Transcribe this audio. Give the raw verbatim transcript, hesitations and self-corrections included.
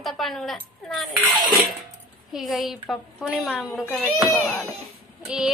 చింతపండు కూడా నాని. ఇక ఈ పప్పుని మనం ఉడకబెట్టుకోవాలి. ఏ.